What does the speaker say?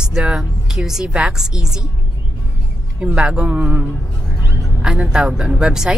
The QC Vax Easy. Yung bagong, anong tawag doon? Website.